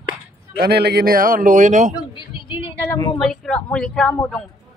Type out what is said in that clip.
Kani lagi niya, oh, luoy no. Dong, dili na lang mo malikra mo dong.